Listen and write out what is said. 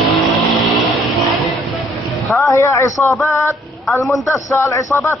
ها هي عصابات المندسة، العصابات.